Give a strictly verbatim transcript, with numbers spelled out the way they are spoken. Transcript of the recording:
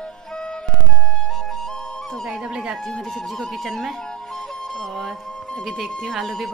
तो गाइस अब ले जाती हूँ हरी सब्जी को किचन में और अभी देखती हूँ आलू भी।